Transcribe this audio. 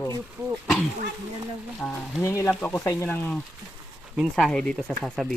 You po. Dalawa. Hihingi lang po ako sa inyo ng mensahe dito sa sasabihin.